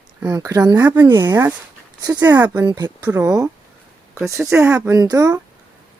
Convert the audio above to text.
그런 화분이에요. 수제 화분 100%. 그 수제 화분도